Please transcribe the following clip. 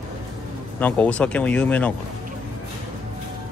なんかお酒も有名なのかな。